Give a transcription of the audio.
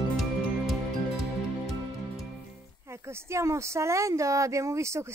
Ecco, stiamo salendo, abbiamo visto.